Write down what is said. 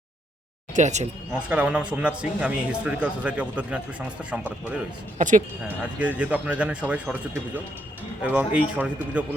আছেন। নমস্কার, আমার নাম সোমনাথ সিং। আমি historical society of উত্তর দিনাজপুর সংস্থার সম্পাদক পদে রয়েছি। আজকে হ্যাঁ, আজকে যেহেতু আপনারা জানেন সবাই সরস্বতী পুজো, এবং এই সরস্বতী পুজো।